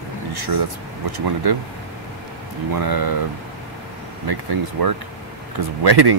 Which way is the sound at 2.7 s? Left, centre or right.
Right.